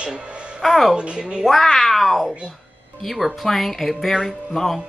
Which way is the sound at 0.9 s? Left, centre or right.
Right.